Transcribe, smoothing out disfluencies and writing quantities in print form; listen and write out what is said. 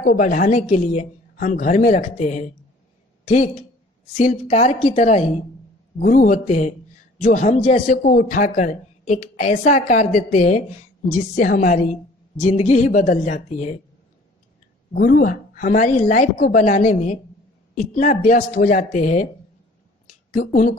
को बढ़ाने के लिए हम घर में रखते हैं। ठीक शिल्पकार की तरह ही गुरु होते हैं जो हम जैसे को उठाकर एक ऐसा आकार देते हैं जिससे हमारी ज़िंदगी ही बदल जाती है। गुरु हमारी लाइफ को बनाने में इतना व्यस्त हो जाते हैं कि उनको।